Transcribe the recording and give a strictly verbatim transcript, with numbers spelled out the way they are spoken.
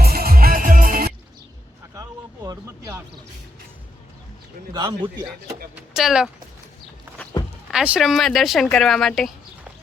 આ કાળુ બાપુ હડમતિયા આશ્રમ, ગામ ભૂતિયા. ચલો આશ્રમમાં દર્શન કરવા માટે.